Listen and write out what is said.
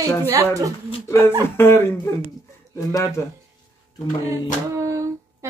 Transferring the data to my.